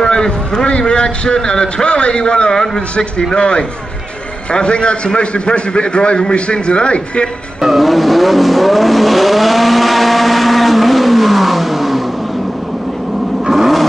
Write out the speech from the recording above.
3 reaction and a 12.81 and 169. I think that's the most impressive bit of driving we've seen today. Yeah.